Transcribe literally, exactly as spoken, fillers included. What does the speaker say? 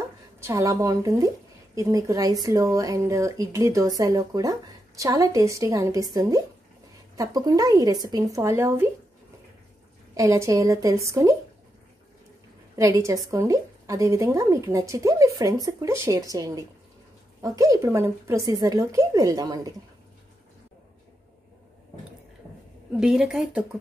చాలా బాగుంటుంది. ఇది మీకు రైస్లో అండ్ ఇడ్లీ దోశలో కూడా చాలా టేస్టీగా అనిపిస్తుంది. తప్పకుండా ఈ రెసిపీని ఫాలో అవి ఎలా చేయాలో తెలుసుకొని రెడీ చేసుకోండి. అదేవిధంగా మీకు నచ్చితే మీ ఫ్రెండ్స్కి కూడా షేర్ చేయండి. ఓకే, ఇప్పుడు మనం ప్రొసీజర్లోకి వెళ్దామండి. బీరకాయ తొక్కు.